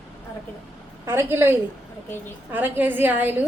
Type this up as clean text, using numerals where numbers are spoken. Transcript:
అరకిలో. అరకిలో ఇది. అర కేజీ. అర కేజీ ఆయిల్.